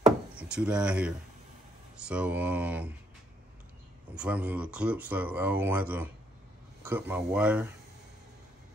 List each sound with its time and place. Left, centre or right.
0.0 s wood: centre
2.0 s speech: centre
4.1 s speech: centre